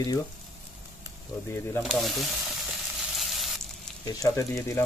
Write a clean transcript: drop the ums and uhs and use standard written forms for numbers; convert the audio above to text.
দিব। তো দিয়ে দিলাম টমেটো, এর সাথে দিয়ে দিলাম।